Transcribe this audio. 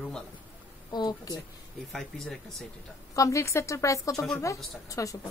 রুমাল। ওকে, এই 5 পিসের একটা সেট এটা। কমপ্লিট সেটটার প্রাইস কত পড়বে? 650 টাকা। 650।